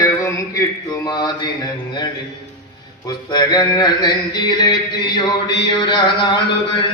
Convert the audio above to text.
കിട്ടുമാ ദിനങ്ങളിൽ പുസ്തകങ്ങൾ നെഞ്ചിലേറ്റിയോടിയൊരാ നാളുകൾ.